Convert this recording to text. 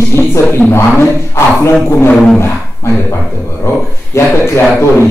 Știință, prin oameni, aflăm cum e lumea. Mai departe, vă rog. Iată creatorii.